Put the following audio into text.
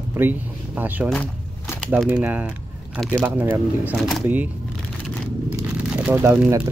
Free Passion. Downy na antibac na meron din isang free. Ito, Downy na.